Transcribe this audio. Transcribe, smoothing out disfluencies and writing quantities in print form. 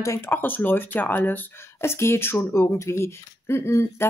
Denkt, ach, es läuft ja alles, es geht schon irgendwie.